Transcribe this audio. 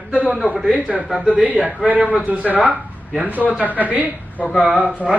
పెద్దది ఉంది ఒకటి, పెద్దది అక్వేరియంలో చూసారా, ఎంతో చక్కటి ఒక సొర.